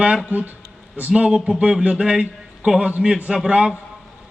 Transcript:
Беркут знову побив людей, кого зміг забрав.